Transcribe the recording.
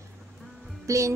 Plain.